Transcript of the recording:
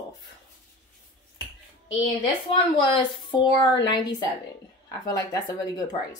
And this one was $4.97. I feel like that's a really good price.